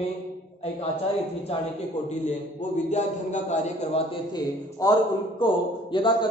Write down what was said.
एक आचार्य थे चाणक्य कौटिल्य, वो विद्या अध्ययन का कार्य करवाते थे और उनको यदा।